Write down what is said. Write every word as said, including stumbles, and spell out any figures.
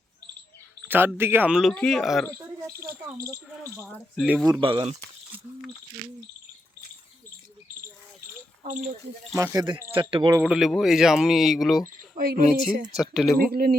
চারদিকে আমলকি আর লেবুর বাগান। মাকে দে চারটে বড় বড় লেবু। এই যে আমি এইগুলো নিয়েছি, চারটে লেবু।